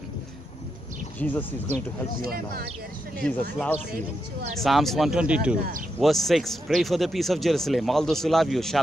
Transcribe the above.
Jesus is going to help you and I. Jesus loves you. Psalms 122, verse 6. Pray for the peace of Jerusalem. All those who love you shall.